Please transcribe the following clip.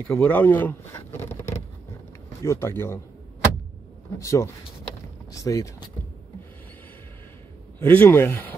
Выравниваем. И вот так делаем. Все. Стоит. Резюме.